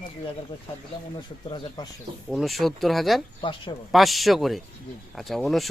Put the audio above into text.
2,000 করে ছাড় দিলাম, 69,500। 69,500 করে। আচ্ছা,